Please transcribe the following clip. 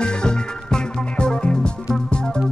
(no speech)